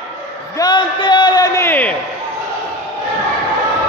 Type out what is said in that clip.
С гантелями!